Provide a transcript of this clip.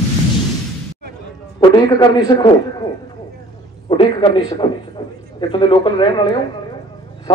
اڈیک کرنی سکھو، اڈیک کرنی سکھو۔ ایتھوں دے لوکل رہن والے ہو۔